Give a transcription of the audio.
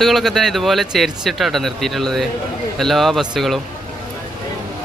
ബസ്സുകളൊക്കെ തന്നെ ഇതുപോലെ ചെരിച്ചിട്ടാണ് നിർത്തിയിട്ടുള്ളത് എല്ലാ ബസ്സുകളും.